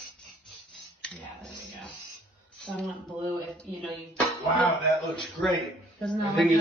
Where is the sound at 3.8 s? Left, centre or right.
Centre.